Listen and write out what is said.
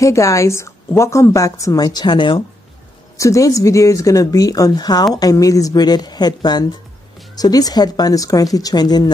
Hey guys, welcome back to my channel. Today's video is going to be on how I made this braided headband. So this headband is currently trending.